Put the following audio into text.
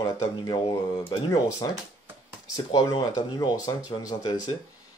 La table numéro 5. C'est probablement la table numéro 5 qui va nous intéresser.